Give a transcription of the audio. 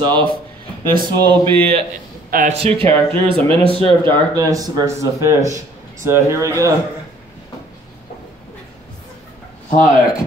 This will be two characters, a Minister of Darkness versus a fish. So here we go. Hark.